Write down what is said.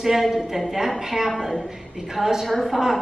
Said that that happened because her father.